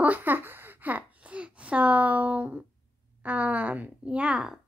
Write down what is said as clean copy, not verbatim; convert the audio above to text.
So, yeah.